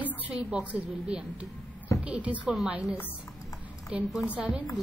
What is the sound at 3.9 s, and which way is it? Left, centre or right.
Speech, centre.